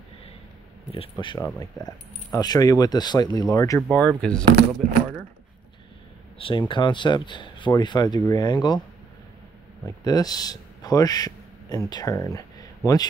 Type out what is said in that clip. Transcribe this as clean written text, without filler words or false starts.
Just push it on like that. I'll show you with the slightly larger barb because it's a little bit harder. Same concept, 45-degree angle, like this, push and turn. Once